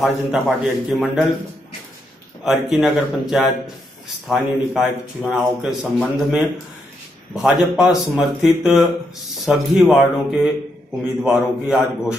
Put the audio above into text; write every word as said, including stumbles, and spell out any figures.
Bharatiya Janata party Arki मंडल अर्की नगर पंचायत स्थानीय निकाय चुनाव के संबंध में भाजपा समर्थित सभी वार्डों के उम्मीदवारों की आज घोषणा।